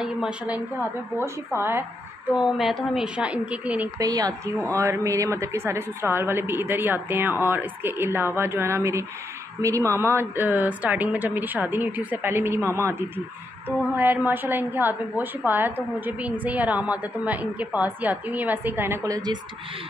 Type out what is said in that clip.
ये माशाल्लाह इनके हाथ में बहुत शिफा है, तो मैं तो हमेशा इनके क्लिनिक पे ही आती हूँ और मेरे मतलब कि सारे ससुराल वाले भी इधर ही आते हैं। और इसके अलावा जो है ना मेरी मामा स्टार्टिंग में जब मेरी शादी नहीं हुई थी उससे पहले मेरी मामा आती थी। तो खैर माशाल्लाह इनके हाथ में बहुत शिफा है, तो मुझे भी इनसे ही आराम आता है, तो मैं इनके पास ही आती हूँ। ये वैसे गायनाकोलॉजिस्ट।